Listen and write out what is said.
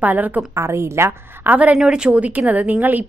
പലർക്കും അറിയില്ല. അവരെന്നോട് ചോദിക്കുന്നത് നിങ്ങൾ.